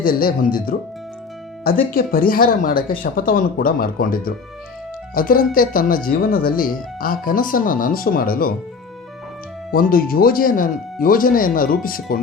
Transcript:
ಹೃದಯದಲ್ಲೇ ಹೊಂದಿದ್ರು. ಅದಕ್ಕೆ ಪರಿಹಾರ ಮಾಡೋಕ್ಕೆ ಶಪಥವನ್ನು ಕೂಡ ಮಾಡಿಕೊಂಡಿದ್ದರು. ಅದರಂತೆ ತನ್ನ ಜೀವನದಲ್ಲಿ ಆ ಕನಸನ್ನು ನನಸು ಮಾಡಲು ಒಂದು ಯೋಜನೆಯನ್ನು ರೂಪಿಸಿಕೊಂಡು.